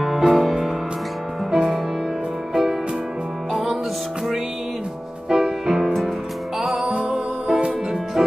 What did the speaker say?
On the screen, on the